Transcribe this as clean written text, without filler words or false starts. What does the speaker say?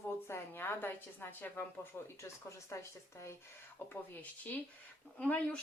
Powodzenia, dajcie znać, jak Wam poszło i czy skorzystaliście z tej opowieści. No i już.